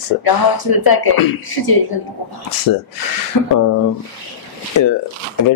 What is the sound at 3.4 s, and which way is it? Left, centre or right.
Speech, left.